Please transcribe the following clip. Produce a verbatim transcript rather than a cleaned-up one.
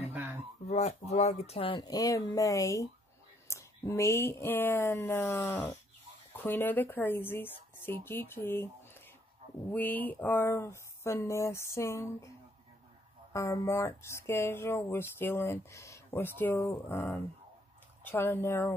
Vlog, Vlogathon in May. Me and uh, Queen of the Crazies, C G G, we are finessing our March schedule. We're still in, we're still um, trying to narrow.